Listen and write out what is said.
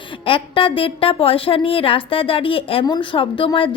একটা দেড়টা পয়সা নিয়ে রাস্তায় দাঁড়িয়ে এমন শব্দময়।